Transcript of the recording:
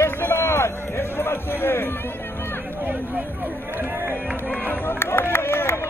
Jeszcze walczymy! Dobrze jest!